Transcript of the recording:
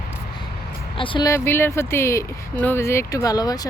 আসলে বিলের প্রতি নবীজির একটু ভালোবাসা।